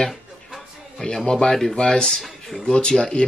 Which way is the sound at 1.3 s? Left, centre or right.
Centre.